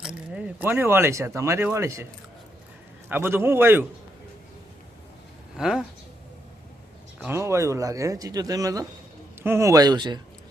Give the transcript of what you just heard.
કોની વાળી છે? તમારી વાળી છે? આ બધું શું વાયું? હા, ઘણું વાયુ લાગે હે ચીચુ. તમે તો શું શું વાયું છે?